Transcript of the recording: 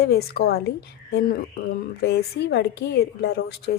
వేసుకోవాలి. నేను వేసి వాడికి ఇలా రోస్ట్ చేసి.